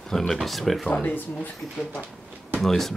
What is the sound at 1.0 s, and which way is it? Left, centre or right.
Speech, left.